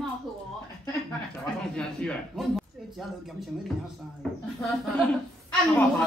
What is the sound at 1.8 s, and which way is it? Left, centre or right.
Speech, centre.